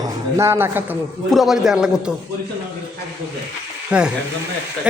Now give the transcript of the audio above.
না না, কাটতাম, পুরো বাড়ি দেওয়ার লাগবো তো। হ্যাঁ।